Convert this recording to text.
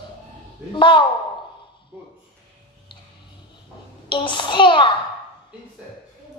Bowl. Boat. Insect. Insect.